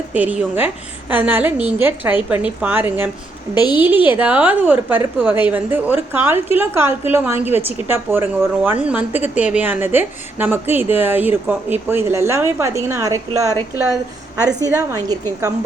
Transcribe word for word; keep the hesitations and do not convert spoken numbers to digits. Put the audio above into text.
தெரியுங்க. அதனால் நீங்கள் ட்ரை பண்ணி பாருங்கள். டெய்லி ஏதாவது ஒரு பருப்பு வகை வந்து ஒரு கால் கிலோ கால் கிலோ வாங்கி வச்சுக்கிட்டா போகிறோங்க. ஒரு ஒன் மந்த்துக்கு தேவையானது நமக்கு இது இருக்கும். இப்போ இதில் எல்லாமே பார்த்தீங்கன்னா அரை கிலோ அரை கிலோ அரிசி தான் வாங்கியிருக்கேன். கம்பு.